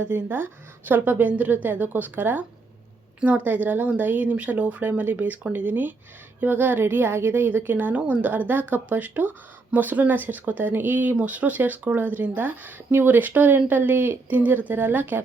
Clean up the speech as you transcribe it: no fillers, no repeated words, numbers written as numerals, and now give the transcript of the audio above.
ಅದರಿಂದ ಸ್ವಲ್ಪ ಬೆಂದಿರುತ್ತೆ, ಅದಕ್ಕೋಸ್ಕರ. ನೋಡ್ತಾ ಇದ್ದೀರಲ್ಲ, ಒಂದು 5 ನಿಮಿಷ ಲೋ ಫ್ಲೇಮಲ್ಲಿ ಬೇಯಿಸ್ಕೊಂಡಿದ್ದೀನಿ. ಇವಾಗ ರೆಡಿ ಆಗಿದೆ. ಇದಕ್ಕೆ ನಾನು ಒಂದು ಅರ್ಧ ಕಪ್ಪಷ್ಟು ಮೊಸರನ್ನ ಸೇರಿಸ್ಕೊತಾ ಇದ್ದೀನಿ. ಈ ಮೊಸರು ಸೇರಿಸ್ಕೊಳ್ಳೋದ್ರಿಂದ ನೀವು ರೆಸ್ಟೋರೆಂಟಲ್ಲಿ ತಿಂದಿರ್ತೀರಲ್ಲ.